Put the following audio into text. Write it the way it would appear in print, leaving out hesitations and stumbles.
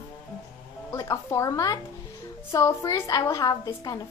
like a format. So first I will have this kind of